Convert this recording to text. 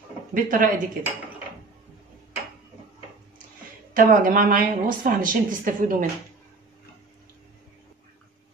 بالطريقة دي كده. تابعوا يا جماعة معايا الوصفة علشان تستفيدوا منها.